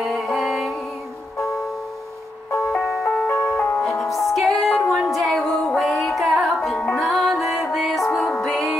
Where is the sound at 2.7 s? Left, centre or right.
Left.